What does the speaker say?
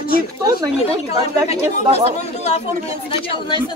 Никто на него никогда не сдавал. Он был оформлен сначала на.